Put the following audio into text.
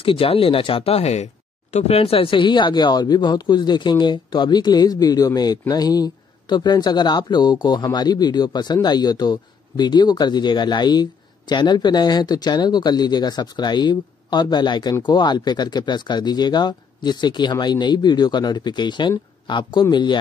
की जान लेना चाहता है। तो फ्रेंड्स, ऐसे ही आगे और भी बहुत कुछ देखेंगे, तो अभी के लिए इस वीडियो में इतना ही। तो फ्रेंड्स, अगर आप लोगों को हमारी वीडियो पसंद आई हो तो वीडियो को कर दीजिएगा लाइक, चैनल पे नए हैं तो चैनल को कर लीजिएगा सब्सक्राइब और बेल आइकन को ऑल पे करके प्रेस कर दीजिएगा, जिससे कि हमारी नई वीडियो का नोटिफिकेशन आपको मिल जाए।